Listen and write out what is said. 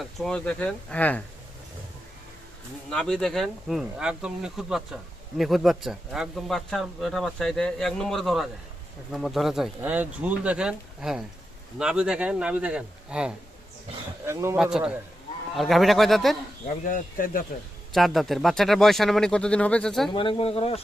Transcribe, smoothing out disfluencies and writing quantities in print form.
চোঁচ দেখেন। হ্যাঁ। নাভি দেখেন। একদম নিখুঁত বাচ্চা। নিখুঁত বাচ্চা। একদম বাচ্চার এটা বাচ্চা, এটা এক নম্বরে ধরা যায়। এক নম্বর ধরা যায়। হ্যাঁ, ঝুল দেখেন। হ্যাঁ। নাভি দেখেন, নাভি দেখেন। হ্যাঁ। এক নম্বরে ধরা যায়। আর গাভীটা কয় দাঁতের? গাভীটা চার দাঁতের। চার দাঁতের। বাচ্চাটার বয়স আনুমানিক কতদিন হবে চাচা? আনুমানিক মনে করো।